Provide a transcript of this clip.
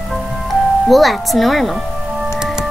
Well, that's normal.